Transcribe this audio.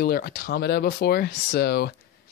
Automata before, so.